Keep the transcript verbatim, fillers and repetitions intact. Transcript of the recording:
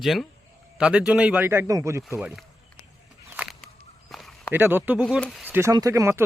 তাদের জন্য এই বাড়িটা একদম উপযুক্ত বাড়ি। এটা দত্তপুকুর স্টেশন থেকে মাত্র।